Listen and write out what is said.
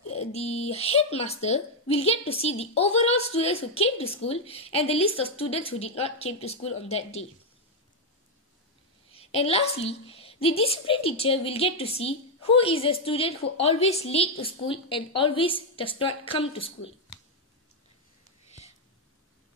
The headmaster will get to see the overall students who came to school and the list of students who did not came to school on that day. And lastly, the discipline teacher will get to see who is a student who always late to school and always does not come to school.